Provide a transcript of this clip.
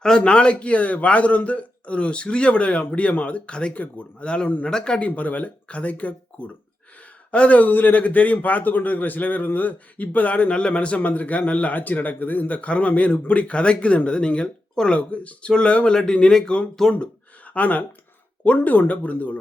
அதாவது நாளைக்கு வாய் திறந்து ஒரு சிறிய விடயமாவது கதைக்கக்கூடும். அதால் ஒன்று நடக்காட்டியும் பரவாயில்ல, கதைக்கக்கூடும். அதாவது இதில் எனக்கு தெரியும், பார்த்து கொண்டிருக்கிற சில பேர் வந்து இப்போதானே நல்ல மனுஷன் வந்திருக்கார், நல்ல ஆட்சி நடக்குது, இந்த கர்மம் ஏன் இப்படி கதைக்குதுன்றதை நீங்கள் ஓரளவுக்கு சொல்லவும் இல்லாட்டி நினைக்கவும் தோன்றும். ஆனால் ஒன்று ஒன்றை புரிந்து கொள்ளணும்.